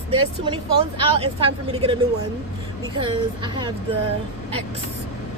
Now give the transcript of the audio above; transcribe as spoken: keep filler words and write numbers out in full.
There's too many phones out. It's time for me to get a new one because I have the X.